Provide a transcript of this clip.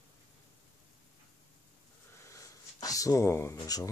So, dann schauen